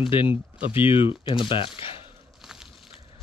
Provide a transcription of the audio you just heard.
Then a view in the back.